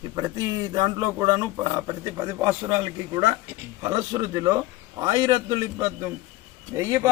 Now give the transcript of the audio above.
ఈ ప్రతి దాంట్లో కూడాను ప్రతి 10 పాసురాలకి కూడా ఫలశ్రుతిలో ఆయిరత్తులు 1000.